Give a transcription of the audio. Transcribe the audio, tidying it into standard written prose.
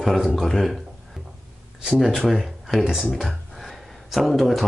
벼르는 거를 신년 초에 하게 됐습니다. 쌍문동에 더